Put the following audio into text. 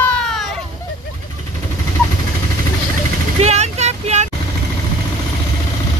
Priyanka, Priyanka.